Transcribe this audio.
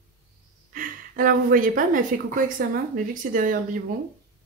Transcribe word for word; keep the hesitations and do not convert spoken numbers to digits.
Alors vous voyez pas, mais elle fait coucou avec sa main. Mais vu que c'est derrière le biberon.